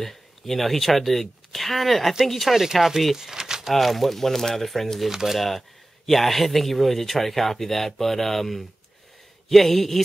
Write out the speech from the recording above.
You know, he tried to kind of, I think he tried to copy what one of my other friends did, but yeah, I think he really did try to copy that. But yeah, he